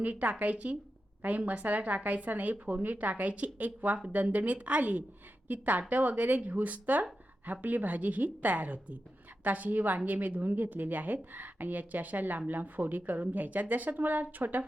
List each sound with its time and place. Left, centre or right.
0.0 s a woman's voice: right